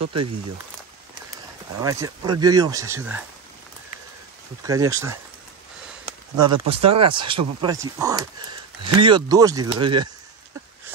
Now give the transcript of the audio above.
Кто-то видел. Давайте проберемся сюда. Тут, конечно, надо постараться, чтобы пройти. Ух, льет дождик, друзья.